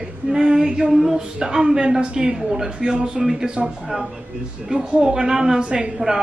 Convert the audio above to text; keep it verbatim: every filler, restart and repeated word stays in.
Nej, jag måste använda skrivbordet för jag har så mycket saker här. Du har en annan säng på det.